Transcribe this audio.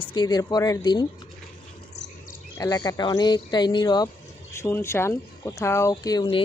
আজকে ঈদের পরের দিন, এলাকাটা অনেকটাই নীরব, শুনশান, কোথাও কেউ নেই।